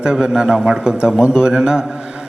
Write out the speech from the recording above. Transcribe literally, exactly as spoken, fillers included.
ಕರ್ತವ್ಯನ ನಾವು ಮಾಡ್ಕೊತ ಮುಂದುವರಿಯೋಣ.